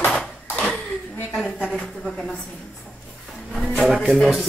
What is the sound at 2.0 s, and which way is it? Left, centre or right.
Music, centre.